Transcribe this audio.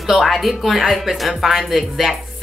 So I did go on AliExpress and find the exact